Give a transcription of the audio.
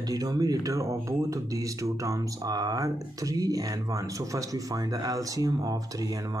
The denominator of both of these two terms are 3 and 1. So first we find the LCM of 3 and 1.